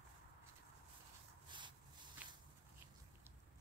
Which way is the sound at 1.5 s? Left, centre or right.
Centre.